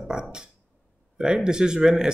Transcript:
Path, right? This is when